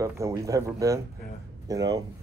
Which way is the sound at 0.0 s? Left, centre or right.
Centre.